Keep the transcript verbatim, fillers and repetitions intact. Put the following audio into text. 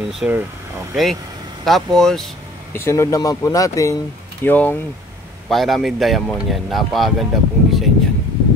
Sir. Okay? Tapos, isunod naman po natin yung Pyramid Diamond yan. Napakaganda pong design yan.